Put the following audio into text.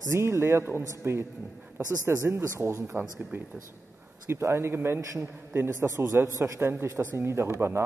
Sie lehrt uns beten. Das ist der Sinn des Rosenkranzgebetes. Es gibt einige Menschen, denen ist das so selbstverständlich, dass sie nie darüber